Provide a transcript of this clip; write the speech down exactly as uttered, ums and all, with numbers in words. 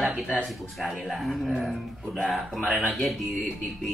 Kita sibuk sekali lah. Hmm. Uh, udah kemarin aja di T V.